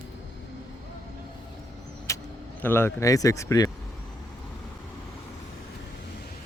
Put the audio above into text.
நல்லா இருக்கு, nice experience.